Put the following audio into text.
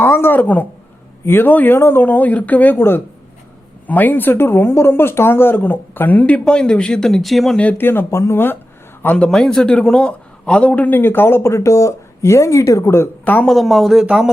ஸ்ட்ராங்காக இருக்கணும். ஏதோ ஏனோ தோனோ இருக்கவே கூடாது. மைண்ட் செட்டு ரொம்ப ரொம்ப ஸ்ட்ராங்காக இருக்கணும். கண்டிப்பாக இந்த விஷயத்தை நிச்சயமாக நேர்த்தியாக நான் பண்ணுவேன், அந்த மைண்ட் செட் இருக்கணும். அதை விட்டு நீங்கள் கவலைப்பட்டுட்டோ ஏங்கிட்டு இருக்கக்கூடாது. தாமதமாகுது.